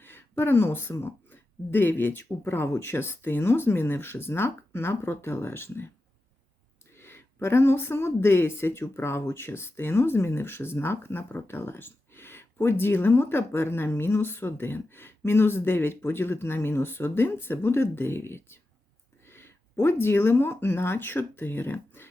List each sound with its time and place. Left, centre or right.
0.0 s speech: left
6.9 s speech: left
19.3 s a sound: left
19.8 s speech: left